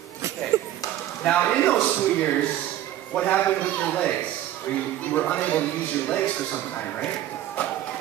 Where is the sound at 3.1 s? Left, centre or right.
Left.